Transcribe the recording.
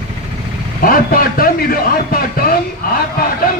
ஆர்ப்பாட்டம் இது ஆர்ப்பாட்டம். ஆர்ப்பாட்டம்.